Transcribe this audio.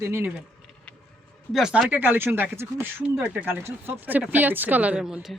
নিয়ে নেবেন। ভিউয়ার্স, আরেকটা কালেকশন দেখাচ্ছে, খুবই সুন্দর একটা কালেকশন, সফট একটা পেঁয়াজ কালারের মধ্যে।